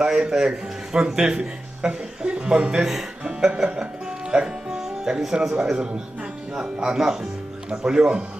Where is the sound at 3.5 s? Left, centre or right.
Right.